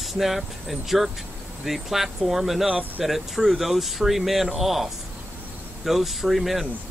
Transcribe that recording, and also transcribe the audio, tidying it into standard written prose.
Snapped and jerked the platform enough that it threw those three men off. Those three men.